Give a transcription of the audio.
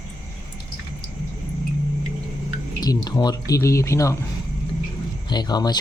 กินโหดอีหลีพี่น้อง ให้เขามา